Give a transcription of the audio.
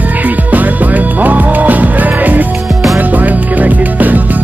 Puis.